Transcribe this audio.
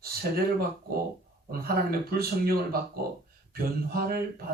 세례를 받고 오늘 하나님의 불성령을 받고 변화를